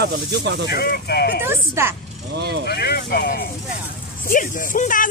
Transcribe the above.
这都是的。哦。你从大。